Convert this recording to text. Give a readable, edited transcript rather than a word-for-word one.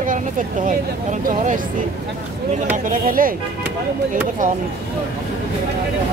কারণে করতে হয়, কারণ শহরে এসেছি, নিজে না করে খাইলে কেউ তো খাওয়া নেই।